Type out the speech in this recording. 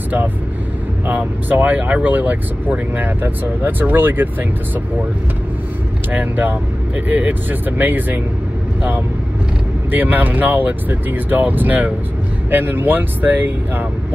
Stuff. So I really like supporting that. That's a really good thing to support. And it's just amazing the amount of knowledge that these dogs know. And then once they